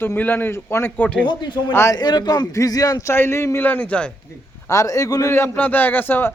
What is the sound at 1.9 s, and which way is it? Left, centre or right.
A man's voice, left.